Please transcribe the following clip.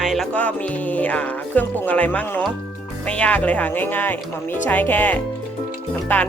แล้วก็มีเครื่องปรุงอะไรมั่งเนาะไม่ยากเลยค่ะง่ายๆหมอมีใช้แค่ น้ำตาล